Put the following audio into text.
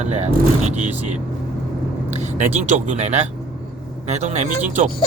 นั่นแหละดูดีๆสิ ไหนจิ้งจกอยู่ไหนนะ ไหนตรงไหนมีจิ้งจก